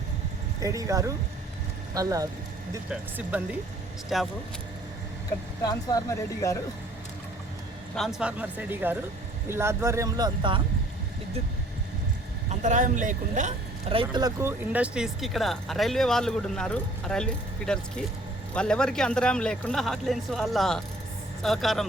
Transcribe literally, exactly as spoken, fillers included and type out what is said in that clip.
ఏడీ గారు, వాళ్ళ విద్యుత్ సిబ్బంది, స్టాఫ్, ఇక్కడ ట్రాన్స్ఫార్మర్ ఏడీ గారు, ట్రాన్స్ఫార్మర్స్ ఏడీ గారు, వీళ్ళ ఆధ్వర్యంలో అంతా విద్యుత్ అంతరాయం లేకుండా రైతులకు, ఇండస్ట్రీస్కి, ఇక్కడ రైల్వే వాళ్ళు కూడా ఉన్నారు, రైల్వే ఫీడర్స్కి వాళ్ళెవరికి అంతరాయం లేకుండా హాట్ లైన్స్ వాళ్ళ సహకారం.